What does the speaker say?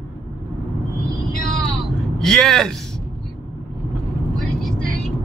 No. Yes. What did you say?